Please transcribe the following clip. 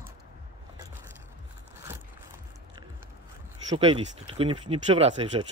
Szukaj listu, tylko nie przewracaj rzeczy.